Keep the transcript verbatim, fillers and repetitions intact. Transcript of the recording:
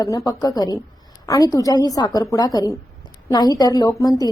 लग्न पक्क करीन आणि तुझ्याही साखरपुडा करीन, नाहीतर लोक म्हणतील.